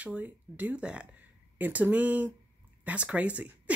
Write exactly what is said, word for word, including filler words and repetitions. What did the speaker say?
Actually do that. And to me, that's crazy.